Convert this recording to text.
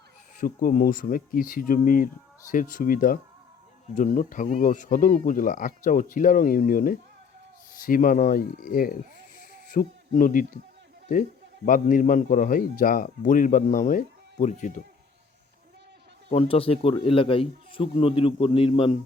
শুষ্ক মৌসুমে কৃষি জমির সেচ সুবিধা জন্য ঠাকুরগাঁও সদর উপজেলা আকচা ও চিলারং ইউনিয়নে সীমানায় সুক নদীতে বাঁধ নির্মাণ করা হয়, যা বড়ির বাঁধ নামে পরিচিত। 50 একর এলাকায় সুক নদীর উপর নির্মাণ।